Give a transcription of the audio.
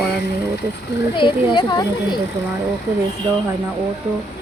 করার নেই। ও তো স্কুল থেকেই আসে 2:45-3টের সময়, আর ওকে রেস্ট দেওয়া হয় না। ও তো।